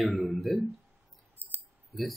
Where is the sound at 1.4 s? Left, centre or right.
Right.